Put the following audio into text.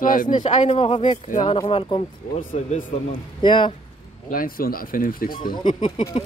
Weiß nicht, eine Woche weg, ja, nochmal kommt. Orsay, bester Mann. Ja. Kleinste und vernünftigste.